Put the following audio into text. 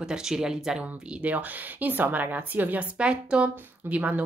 Poterci realizzare un video. Insomma ragazzi, io vi aspetto, vi mando.